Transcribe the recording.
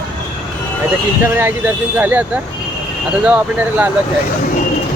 आता चिंतामणी आईचे दर्शन झाले. आता आता जाऊ आपण डायरेक्ट लालबागच्या आईला.